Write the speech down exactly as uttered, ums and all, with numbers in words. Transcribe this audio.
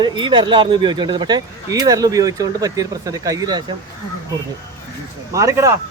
ഈ വിരലായിരുന്നു ഉപയോഗിച്ചുകൊണ്ടത്. പക്ഷേ ഈ വിരൽ ഉപയോഗിച്ചുകൊണ്ട് പറ്റിയൊരു പ്രശ്നം, കൈ ലേശം മുറിഞ്ഞു. മാറിക്കടാ.